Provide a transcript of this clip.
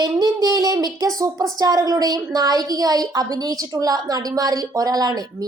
തെന്നിന്ത്യയിലെ മിക്ക സൂപ്പർ സ്റ്റാറുകളുടെയും നായികയായി അഭിനയിച്ചിട്ടുള്ള നടിമാരിൽ ഒരാളാണ്.